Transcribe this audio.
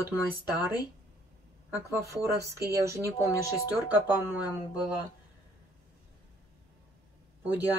Вот мой старый аквафоровский, я уже не помню, шестерка, по-моему, была. По